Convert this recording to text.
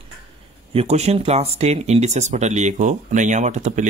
यो question class 10 इन्डिसेसबाट लिएको हो र यहाँबाट तपाईले।